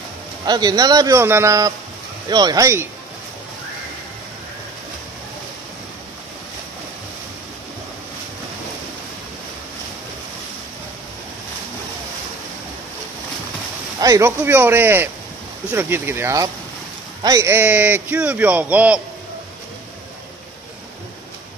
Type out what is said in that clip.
はい、OK、7秒7。よい、はい。はい、6秒0。後ろ気ぃつけてや。はい、9秒5。